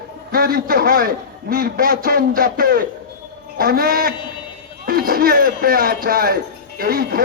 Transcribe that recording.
দেরিতে হয়, নির্বাচন যাতে অনেক পিছিয়ে দেয়া যায়, এই।